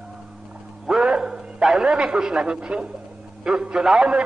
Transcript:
वो पहले भी कुछ नहीं थी, इस चुनाव में।